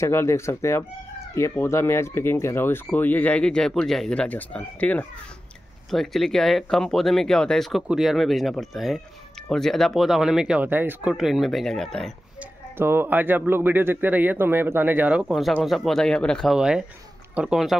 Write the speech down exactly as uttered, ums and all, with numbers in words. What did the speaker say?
शक्ल देख सकते हैं आप। ये पौधा मैं आज पैकिंग कर रहा हूँ इसको, ये जाएगी जयपुर जाएगी, राजस्थान, ठीक है ना। तो एक्चुअली क्या है, कम पौधे में क्या होता है, इसको कुरियर में भेजना पड़ता है, और ज़्यादा पौधा होने में क्या होता है, इसको ट्रेन में भेजा जाता है। तो आज आप लोग वीडियो देखते रहिए, तो मैं बताने जा रहा हूँ कौन सा कौन सा पौधा यहाँ पर रखा हुआ है और कौन सा।